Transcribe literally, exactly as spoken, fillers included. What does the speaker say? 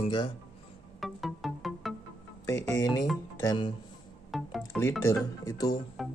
Sehingga P E ini dan leader itu.